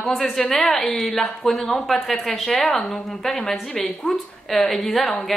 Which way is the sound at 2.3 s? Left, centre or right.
Centre.